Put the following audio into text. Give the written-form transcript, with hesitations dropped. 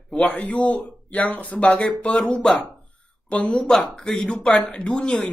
Wahyu yang sebagai pengubah kehidupan dunia ini.